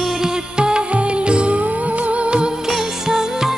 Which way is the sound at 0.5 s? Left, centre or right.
Right.